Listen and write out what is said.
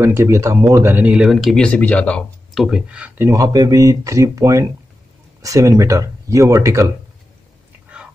kVA था, more than यानी 11 kVA से भी ज़्यादा हो तो फिर, लेकिन वहाँ पे भी 3.7 मीटर ये वर्टिकल।